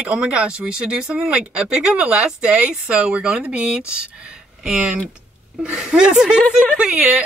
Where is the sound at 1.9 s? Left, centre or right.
Right.